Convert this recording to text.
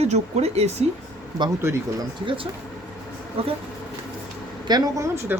যোগ করে এসি বাহু তৈরি করলাম, ঠিক আছে? ওকে, কেন করলাম সেটা।